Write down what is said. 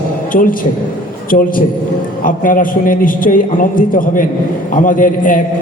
চলছে চলছে। আপনারা শুনে নিশ্চয়ই আনন্দিত হবেন, আমাদের এক।